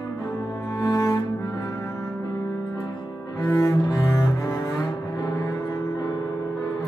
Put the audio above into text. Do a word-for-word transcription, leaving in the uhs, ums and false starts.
(no speech)